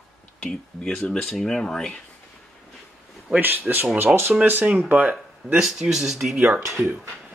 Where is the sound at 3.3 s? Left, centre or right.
Right.